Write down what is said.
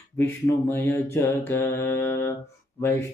विष्णुमय जग.